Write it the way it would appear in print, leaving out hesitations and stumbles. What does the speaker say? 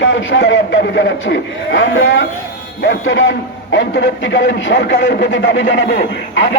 সরকারের দাবি জানাচ্ছি। আমরা বর্তমান অন্তর্বর্তীকালীন সরকারের প্রতি দাবি জানাবো।